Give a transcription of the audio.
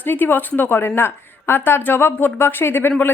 রাজনীতি পছন্দ করেন না, আর তার জবাব ভোট বাক্সেই দেবেন বলে।